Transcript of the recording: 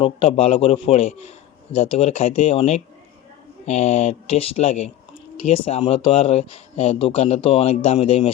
মোরগটা ভালো করে পড়ে, যাতে করে খাইতে অনেক টেস্ট লাগে। ঠিক আছে, আমরা তো আর দোকানে তো অনেক দামি দামি।